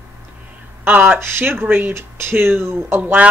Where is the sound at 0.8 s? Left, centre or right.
Right.